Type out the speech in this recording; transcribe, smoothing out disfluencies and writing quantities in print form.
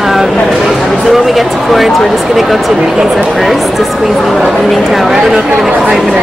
So when we get to Florence, we're just going to go to Pisa first to squeeze in the little leaning tower. I don't know if we're going to climb it or